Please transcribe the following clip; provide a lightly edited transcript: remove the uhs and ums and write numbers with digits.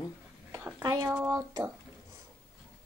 Pakaia o auto.